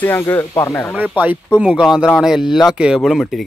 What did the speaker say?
ഞങ്ങൾക്ക് പറഞ്ഞു. നമ്മൾ പൈപ്പ് മുഖാന്തരമാണ് എല്ലാ കേബിളും ഇട്ടിരിക്കുന്നത്.